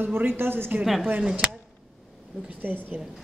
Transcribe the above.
Los burritos es que le pueden echar lo que ustedes quieran.